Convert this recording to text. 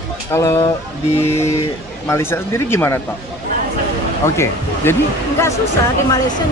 Kalau di Malaysia sendiri gimana, Tok? Oke, jadi nggak susah di Malaysia.